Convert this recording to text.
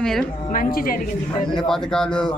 మీరు మంచి జరిగింది. అన్ని పథకాలు.